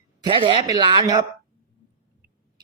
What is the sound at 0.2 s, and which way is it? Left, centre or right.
Speech, right.